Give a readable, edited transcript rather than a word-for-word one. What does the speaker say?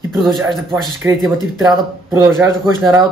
Ти продължаваш да плащаш кредити, ама ти трябва да продължаваш да ходиш на работа.